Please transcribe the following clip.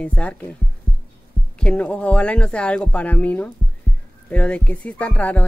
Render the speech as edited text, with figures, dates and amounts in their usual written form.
Pensar que no, ojalá y no sea algo para mí, ¿no? Pero de que sí está raro.